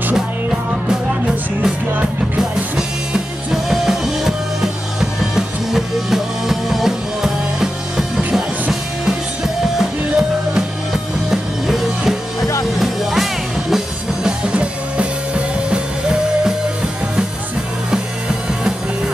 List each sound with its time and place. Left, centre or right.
3.6 s music: centre
14.5 s music: centre